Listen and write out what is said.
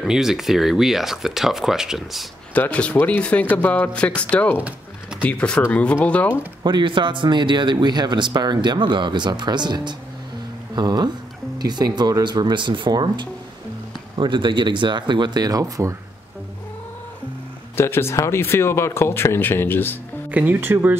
Music theory, we ask the tough questions. Duchess, what do you think about fixed dough? Do you prefer movable dough? What are your thoughts on the idea that we have an aspiring demagogue as our president? Huh? Do you think voters were misinformed? Or did they get exactly what they had hoped for? Duchess, how do you feel about Coltrane changes? Can YouTubers